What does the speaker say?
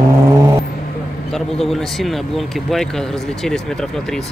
Удар был довольно сильный, обломки байка разлетелись метров на 30.